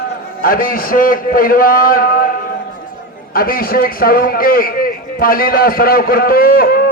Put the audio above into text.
अभिषेक पैलवान अभिषेक साळुंके पालीला सराव करतो.